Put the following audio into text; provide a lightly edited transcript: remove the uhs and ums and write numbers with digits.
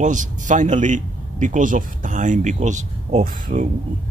Was finally, because of time, because of